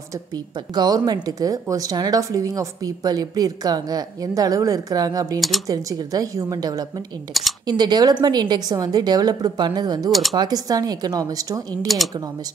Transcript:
The people. கவர்மெண்ட்டுக்கு ஒரு standard of living of people எப்படி இருக்காங்க, எந்த அளவில் இருக்கிறாங்க அப்படின்றது தெரிஞ்சுக்கிறது தான் human development index. இந்த டெவலப்மெண்ட் இண்டெக்ஸை வந்து டெவலப்டு பண்ணது வந்து ஒரு பாகிஸ்தானி எக்கனாமிஸ்ட்டும் இந்தியன் எக்கனாமிஸ்ட்.